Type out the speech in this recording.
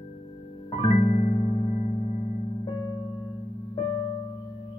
(no speech)